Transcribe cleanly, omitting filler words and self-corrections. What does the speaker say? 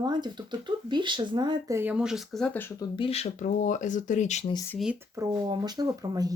Тобто тут більше, знаєте, я можу сказати, що тут більше про езотеричний світ, про, можливо, про магічний.